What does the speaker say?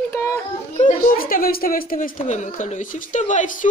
Ку-ку. Вставай, вставай, вставай, вставай, мой колесик. Вставай, все.